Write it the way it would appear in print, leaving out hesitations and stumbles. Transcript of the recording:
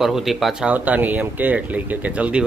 સુધી પાછા આવતા નહીં એમ કે, એટલે કે જલ્દી.